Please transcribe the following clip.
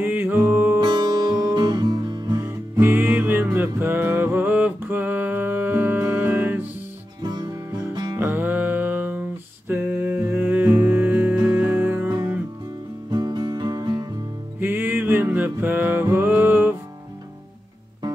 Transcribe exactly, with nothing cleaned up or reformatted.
Home, here in the power of Christ, I'll stand. Here in the power of